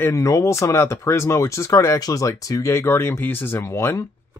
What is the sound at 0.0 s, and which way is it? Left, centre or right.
Speech, left.